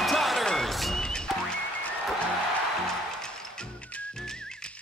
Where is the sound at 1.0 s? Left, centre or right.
Left.